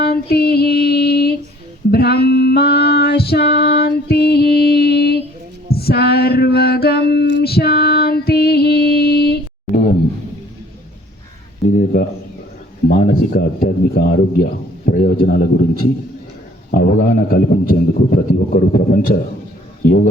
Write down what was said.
శాంతిః బ్రహ్మా శాంతిః సర్వగం శాంతిః. శారీరక, మానసిక, ఆధ్యాత్మిక ఆరోగ్య ప్రయోజనాల గురించి అవగాహన కల్పించేందుకు ప్రతి ఒక్కరూ ప్రపంచ యోగా.